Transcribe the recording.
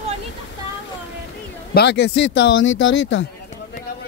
Va que sí, está bonita ahorita.